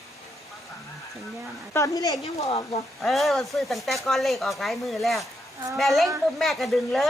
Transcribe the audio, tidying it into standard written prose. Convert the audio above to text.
สัญญาณตอนที่เลขยังบ่ออกบ่ เออซื้อตั้งแต่ก้อนเลขออกหลายมือแล้ว แม่เล่งปุ๊บแม่ก็ดึงเลย